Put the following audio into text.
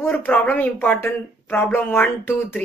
ஒரு problem important. Problem 1, 2, 3.